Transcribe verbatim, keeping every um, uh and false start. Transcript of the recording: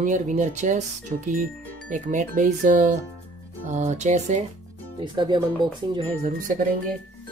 Junior winner chess, जो कि एक mat base chess है, तो इसका भी हम अनबॉक्सिंग जो है ज़रूर से करेंगे।